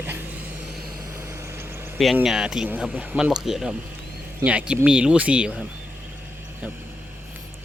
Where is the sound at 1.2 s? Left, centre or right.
Right.